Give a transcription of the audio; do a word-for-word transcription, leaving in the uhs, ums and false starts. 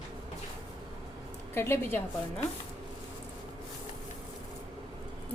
ಕಡಲೆ ಬೀಜ ಹಾಕೊಳ್ಳೋಣ.